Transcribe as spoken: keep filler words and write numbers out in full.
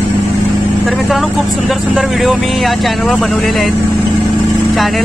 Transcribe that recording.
तर मित्रांनो, खूप सुंदर सुंदर व्हिडिओ मी या चॅनलवर बनवलेले आहेत. चॅनेल.